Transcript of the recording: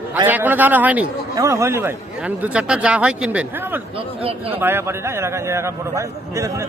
আচ্ছা, এখনো তাহলে হয়নি? এখনো হয়নি ভাই। এখন দু চারটা যা হয় কিনবেন। হ্যাঁ, আমার ভাইয়া পারি না, এলাকার বড় ভাই দেখে শুনে।